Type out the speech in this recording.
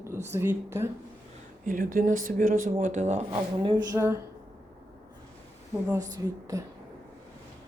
Звідти. І людина собі розводила, а вони вже у вас звідти.